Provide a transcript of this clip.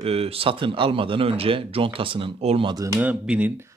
Satın almadan önce contasının olmadığını bilin.